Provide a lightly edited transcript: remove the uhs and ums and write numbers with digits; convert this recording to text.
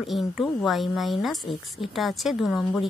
Into y minus x. এটা আছে 2 নম্বর।